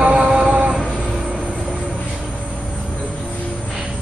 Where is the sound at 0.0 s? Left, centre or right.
Right.